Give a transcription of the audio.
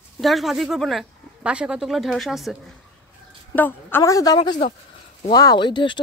ঢেঁড়স ভাজি করবো না, বাসায় কতগুলো ঢেঁড়স আছে। দাও আমার কাছে, দাও আমার কাছে দাও। ওয়াও, এই ঢেঁড়সটা।